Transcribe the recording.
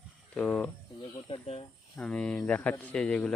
তো আমি দেখাচ্ছি যেগুলো।